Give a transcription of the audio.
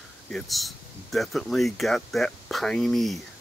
It's definitely got that piney